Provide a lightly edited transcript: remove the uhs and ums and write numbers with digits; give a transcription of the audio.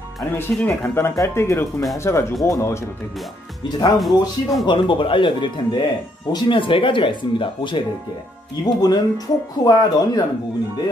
아니면 시중에 간단한 깔때기를 구매하셔가지고 넣으셔도 되고요. 이제 다음으로 시동 거는 법을 알려드릴 텐데 보시면 세 가지가 있습니다. 보셔야 될 게 이 부분은 초크와 런이라는 부분인데요.